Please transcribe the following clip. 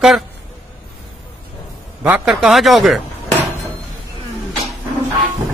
भागकर कहाँ जाओगे?